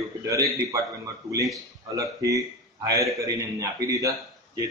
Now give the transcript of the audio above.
કે દરેક ડિપાર્ટમેન્ટમાં ટૂલિંગ્સ અલગથી હાયર કરીને એમને આપી દીધા.